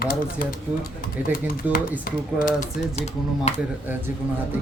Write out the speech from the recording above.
1276, এটা কিন্তু স্ক্রু করা আছে, যে কোনো মাপের যে কোনো হাতে।